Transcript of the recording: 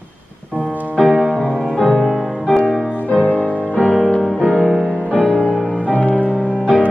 (no speech)